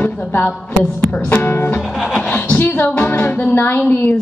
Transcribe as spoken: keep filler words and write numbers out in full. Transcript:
Was about this person. She's a woman of the nineties.